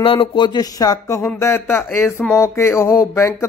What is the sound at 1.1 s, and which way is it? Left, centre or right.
Speech, left.